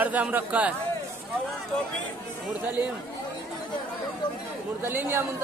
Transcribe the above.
हम रखा है मुरसलीम, मुरसलीम या।